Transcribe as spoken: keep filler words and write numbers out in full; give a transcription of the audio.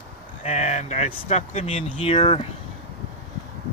And I stuck them in here.